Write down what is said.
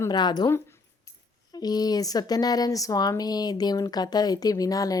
రాదు. ఈ సత్యనారాయణ స్వామి దేవుని కథ అయితే వినాలి.